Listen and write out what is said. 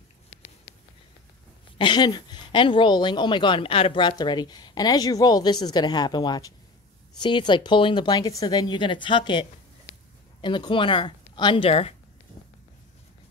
And rolling. Oh my God, I'm out of breath already. And as you roll, this is going to happen. Watch. See, it's like pulling the blanket. So then you're going to tuck it in the corner under.